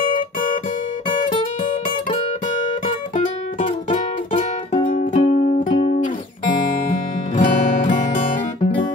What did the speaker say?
(no speech)